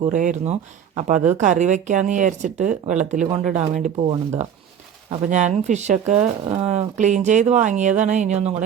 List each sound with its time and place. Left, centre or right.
0.1 s speech: right